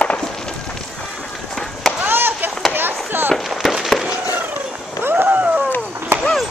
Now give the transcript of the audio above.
Oh, che furiasso!